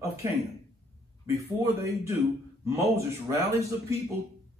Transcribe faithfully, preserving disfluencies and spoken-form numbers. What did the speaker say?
of Canaan. Before they do, Moses rallies the people.